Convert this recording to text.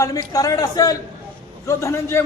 वाल्मिक कराड असेल, जो धनंजय.